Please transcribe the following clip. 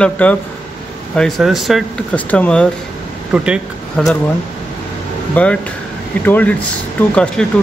Laptop, I suggested customer to take other one, but he told it's too costly to.